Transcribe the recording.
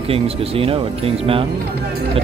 King's Casino at Kings Mountain.